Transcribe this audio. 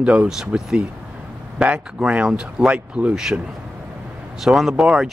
Windows with the background light pollution. So on the barge.